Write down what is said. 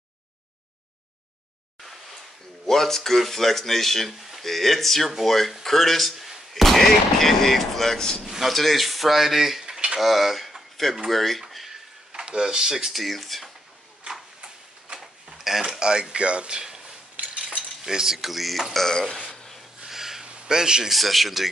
What's good, Flex Nation? It's your boy, Curtis, aka Flex. Now today's Friday, February the 16th, and I got basically a benching session to